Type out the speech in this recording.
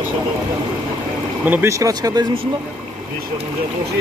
Buni 5 kilo chiqadi deysizmi shunda? 5 kilo.